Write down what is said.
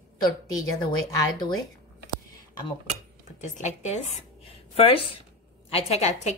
Tortilla the way I do it. I'm gonna put this like this. First, I take